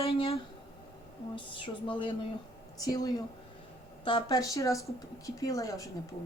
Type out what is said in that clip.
Ось що з малиною цілою. Та перший раз кипіла, я вже не пам'ятаю.